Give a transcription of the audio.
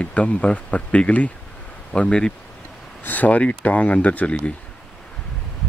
एकदम बर्फ़ पर पिघली और मेरी सारी टांग अंदर चली गई।